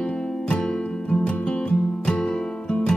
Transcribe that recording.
(no speech)